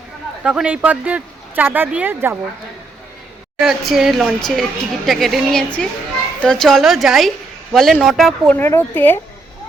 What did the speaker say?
তখন এই পথ দিয়ে চাঁদা দিয়ে যাব। হচ্ছে লঞ্চের টিকিটটা কেটে নিয়েছি, তো চলো যাই। বলে 9:15-তে।